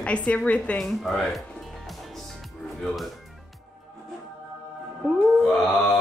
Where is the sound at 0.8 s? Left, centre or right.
Centre.